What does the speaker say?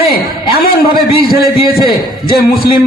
এমন ভাবে বিষ ঢেলে দিয়েছে যে মুসলিম।